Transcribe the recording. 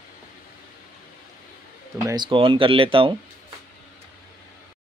तो मैं इसको ऑन कर लेता हूँ।